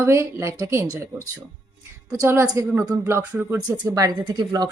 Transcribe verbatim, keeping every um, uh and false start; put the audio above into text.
লাইফটাকে এনজয় করছো। তো চলো, আজকে একটা নতুন ব্লগ শুরু করছি। আজকে বাড়িতে থেকে ব্লগ।